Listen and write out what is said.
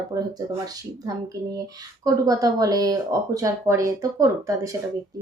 তারপরে হচ্ছে তোমার শিবধামকে নিয়ে কটু কথা বলে, অপচার করে, তো করুক, তাদের সেটা ব্যক্তি।